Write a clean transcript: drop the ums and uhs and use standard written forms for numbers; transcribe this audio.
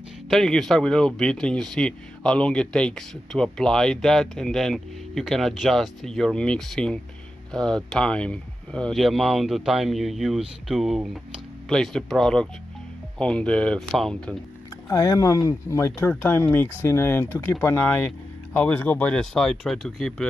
Technically, you start with a little bit and you see how long it takes to apply that, and then you can adjust your mixing time, the amount of time you use to place the product on the fountain. I am on my third time mixing, and to keep an eye, I always go by the side, try to keep